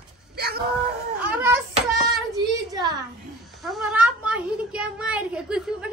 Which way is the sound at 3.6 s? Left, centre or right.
Centre.